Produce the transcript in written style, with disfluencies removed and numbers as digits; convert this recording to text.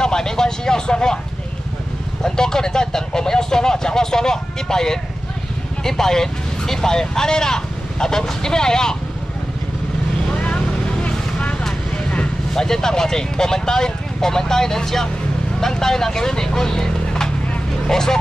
要买没关系，要算话。很多客人在等，我们要算话，讲话算话，100元，100元，100元，按呢啦，啊无，你欲来啊？来这等偌济，我们答应人家，咱答应人家欲卖过鱼的。我说。